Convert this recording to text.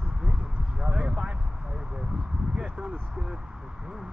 No, you're fine. No, you're good. You're good. It's kind of scared.